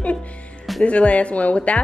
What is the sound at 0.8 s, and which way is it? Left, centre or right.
Speech, left.